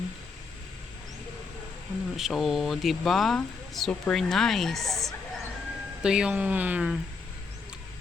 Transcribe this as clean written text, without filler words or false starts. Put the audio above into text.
Ano so, 'di ba? Super nice. Ito yung